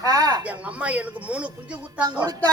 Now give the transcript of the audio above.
எங்க அம்மா எனக்கு 3 குஞ்சு கொடுத்தாங்க.